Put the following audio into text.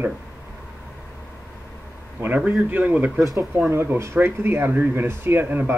Whenever you're dealing with a crystal formula, go straight to the editor. You're going to see it in about